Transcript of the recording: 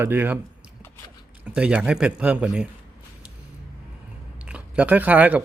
ดีครับ แต่อยากให้เผ็ดเพิ่มกว่านี้ จะคล้ายๆกับ